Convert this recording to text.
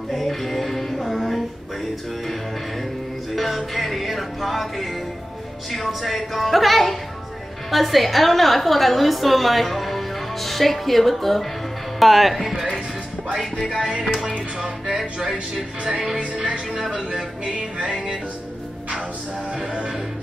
Making my way to your ends. Little candy in her pocket. She gon' take off. Okay. Let's see. I don't know. I feel like I lose some of my shape here with the. Why you think I hate it when you talk that Drake shit? Same reason that you never left me hanging. Outside of